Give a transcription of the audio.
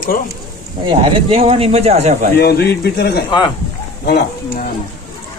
એ હારે જ બેહવાની મજા છે ભાઈ. હા. ના ના.